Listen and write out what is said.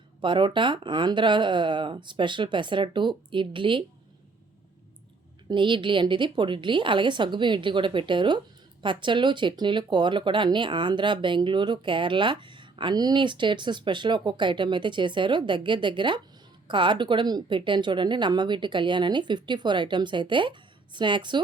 Parotta, Andhra special pesarattu, idli, నెయ్యి ఇడ్లీ అండి ఇది, పొడి ఇడ్లీ, అలాగే సగ్గుబియ్యం ఇడ్లీ కూడా పెట్టారు. పచ్చళ్ళు, చట్నీలు, కూరలు కూడా అన్నీ ఆంధ్ర, బెంగళూరు, కేరళ అన్ని స్టేట్స్ స్పెషల్ ఒక్కొక్క ఐటెం అయితే చేశారు. దగ్గర దగ్గర కార్డు కూడా పెట్టాను చూడండి, నమ్మ వీటి కళ్యాణ్ అని 54 ఐటమ్స్ అయితే స్నాక్స్.